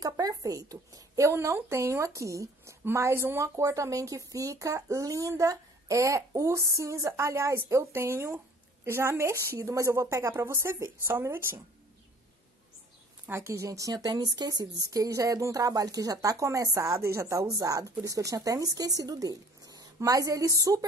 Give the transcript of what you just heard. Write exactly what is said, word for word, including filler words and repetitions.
Perfeito. Eu não tenho aqui, mas uma cor também que fica linda é o cinza. Aliás, eu tenho já mexido, mas eu vou pegar pra você ver. Só um minutinho. Aqui, gente, tinha até me esquecido. Isso que já é de um trabalho que já tá começado e já tá usado, por isso que eu tinha até me esquecido dele. Mas ele super